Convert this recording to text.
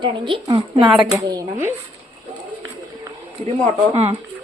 ആണെങ്കിൽ നാടൊക്കെ വേണം. തിരുമോട്ടോ.